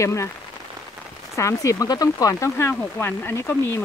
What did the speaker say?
มนะ30มันก็ต้องก่อนต้อง5-6 วัน อันนี้ก็มี